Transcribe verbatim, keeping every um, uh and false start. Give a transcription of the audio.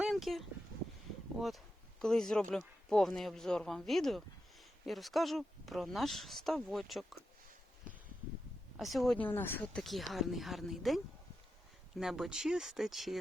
Ялинки. От. Колись зроблю повний обзор вам відео і розкажу про наш ставочок. А сьогодні у нас от такий гарний-гарний день. Небо чисте, чисте.